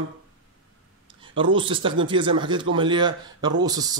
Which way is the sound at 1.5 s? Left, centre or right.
Centre.